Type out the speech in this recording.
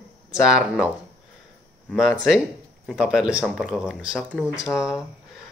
49 मा चाहिँ तपाईँहरूले सम्पर्क गर्न सक्नुहुन्छ।